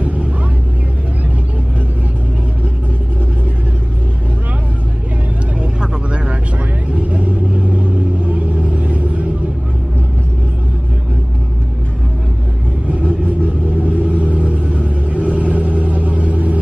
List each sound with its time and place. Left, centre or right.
0.0 s vehicle: right
6.9 s vehicle: right
13.8 s vehicle: right